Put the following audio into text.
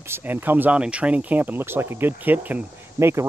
And comes on in training camp and looks like a good kid, can make the